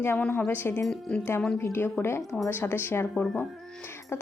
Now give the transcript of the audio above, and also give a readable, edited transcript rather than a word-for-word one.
যেমন হবে সেদিন তেমন ভিডিও করে তোমাদের সাথে শেয়ার করব। তো।